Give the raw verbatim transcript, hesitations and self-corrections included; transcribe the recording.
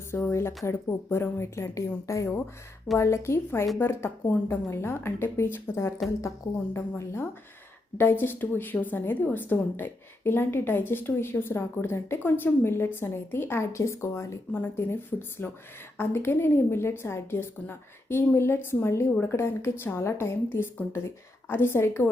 ఇలా కడుపు ఉబ్బరం ఇట్లాంటివి ఉంటాయో వాళ్ళకి ఫైబర్ తక్కువ ఉండటం వల్ల, అంటే పీచు పదార్థాలు తక్కువ ఉండటం వల్ల డైజెస్టివ్ ఇష్యూస్ అనేది వస్తూ ఉంటాయి. ఇలాంటి డైజెస్టివ్ ఇష్యూస్ రాకూడదంటే కొంచెం మిల్లెట్స్ అనేది యాడ్ చేసుకోవాలి మనం తినే ఫుడ్స్లో. అందుకే నేను ఈ మిల్లెట్స్ యాడ్ చేసుకున్నా. ఈ మిల్లెట్స్ మళ్ళీ ఉడకడానికి చాలా టైం తీసుకుంటుంది. అది సరిగ్గా.